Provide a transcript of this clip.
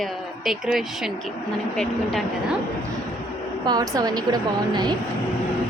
డెకరేషన్కి మనం పెట్టుకుంటాం కదా, పాట్స్ అవన్నీ కూడా బాగున్నాయి.